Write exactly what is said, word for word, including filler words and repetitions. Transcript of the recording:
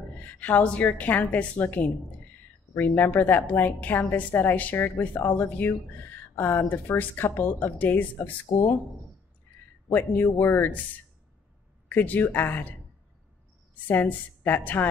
How's your canvas looking? Remember that blank canvas that I shared with all of you um, the first couple of days of school? What new words could you add since that time?